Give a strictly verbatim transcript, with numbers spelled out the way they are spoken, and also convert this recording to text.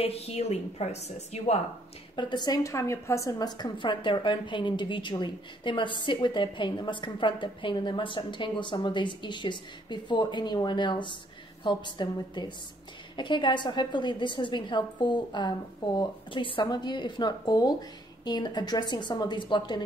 Healing process. You are. But at the same time, your person must confront their own pain individually. They must sit with their pain, they must confront their pain, and they must untangle some of these issues before anyone else helps them with this. Okay, guys, so hopefully this has been helpful um, for at least some of you, if not all, in addressing some of these blocked energies.